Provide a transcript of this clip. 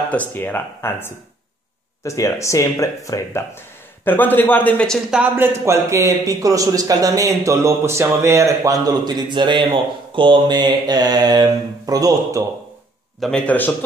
Tastiera, anzi, tastiera sempre fredda. Per quanto riguarda invece il tablet, qualche piccolo surriscaldamento lo possiamo avere quando lo utilizzeremo come prodotto da mettere sotto.